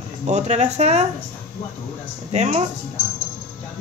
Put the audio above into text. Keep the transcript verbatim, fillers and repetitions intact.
Otra lazada, metemos.